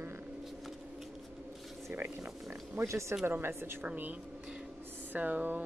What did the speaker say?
Let's see if I can open it. More just a little message for me. So.